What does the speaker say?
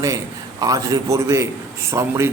আছড়ে পড়বে সমৃদ্ধ।